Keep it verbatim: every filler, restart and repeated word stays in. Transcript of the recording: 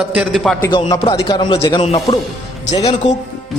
ప్రత్యర్థి పార్టీగా ఉన్నప్పుడు, అధికారంలో జగన్ ఉన్నప్పుడు జగన్కు.